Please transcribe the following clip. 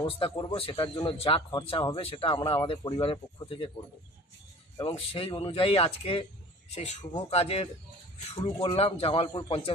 ব্যবস্থা করব, সেটার জন্য যা খরচা হবে সেটা আমরা আমাদের পরিবারের পক্ষ থেকে করব। এবং সেই অনুযায়ী আজকে সেই শুভ কাজের শুরু করলাম জামালপুর পঞ্চায়েত।